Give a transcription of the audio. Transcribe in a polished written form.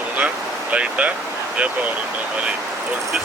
லைட்டாக ஏப்பம் வருன்ற மாதிரி ஒரு.